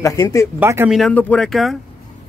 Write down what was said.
La gente va caminando por acá.